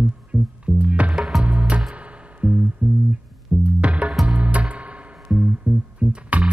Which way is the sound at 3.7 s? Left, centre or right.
Right.